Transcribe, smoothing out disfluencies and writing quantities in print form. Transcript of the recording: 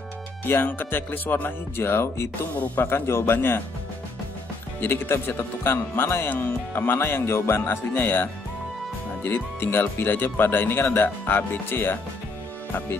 Yang ke checklist warna hijau itu merupakan jawabannya. Jadi kita bisa tentukan mana yang jawaban aslinya ya. Nah, jadi tinggal pilih aja pada ini kan ada ABC ya. ABC.